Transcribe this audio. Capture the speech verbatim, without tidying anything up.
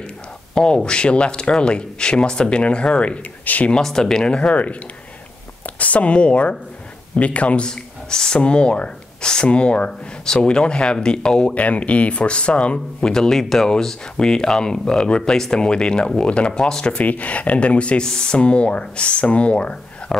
Oh, she left early. She must have been in a hurry. She must have been in a hurry. Some more becomes some more, some more. So we don't have the O M E for some. We delete those. We um, uh, replace them with, an, with an apostrophe, and then we say some more, some more. All